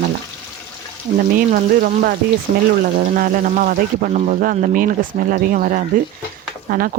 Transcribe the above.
இந்த மீன் வந்து ரொம்ப அதிக ஸ்மெல் உள்ளது. அதனால் நம்ம வதக்கி பண்ணும்போது அந்த மீனுக்கு ஸ்மெல் அதிகம் வராது. ஆனால்.